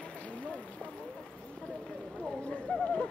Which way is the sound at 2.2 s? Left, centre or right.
Left.